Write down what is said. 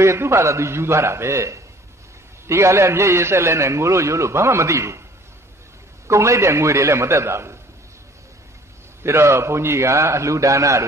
သူ့ဘာသာသူယူသွားတာပဲ။ဒီကလည်းမျက်ရည်ဆက်လက်နဲ့ငိုလို့ရိုးလို့ဘာမှမသိဘူး။ကုန်လိုက်တဲ့ငွေတွေလည်းမသက်သာဘူး။ပြီးတော့ဘုန်းကြီးကအလှူဒါန